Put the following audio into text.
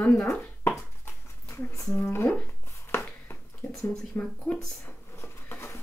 So, jetzt muss ich mal kurz.